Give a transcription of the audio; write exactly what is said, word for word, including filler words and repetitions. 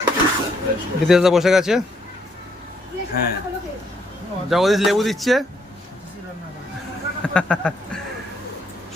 বিদেশদা বসে গেছে। হ্যাঁ। জগদীশ লেবু দিচ্ছে।